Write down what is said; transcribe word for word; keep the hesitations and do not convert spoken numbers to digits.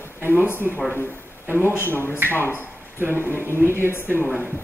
and most important, emotional response to an immediate stimuli.